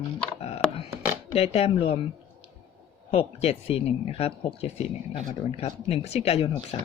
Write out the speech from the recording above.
ได้แต้มรวม 6741 นะครับ 6741 เรามาดูกันครับ 1 พฤศจิกายน 63